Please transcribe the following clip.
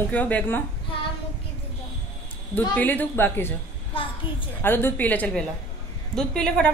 મૂક્યો બેગમાં? હા, મૂકી દીધો. દૂધ પી લીધું? બાકી છે? બાકી છે. હા, તો દૂધ પી લે, ચાલ પહેલા દૂધ પી લે ફટાફટ.